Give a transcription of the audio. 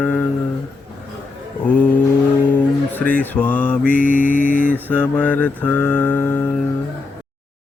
Om Shri Swami Samarth.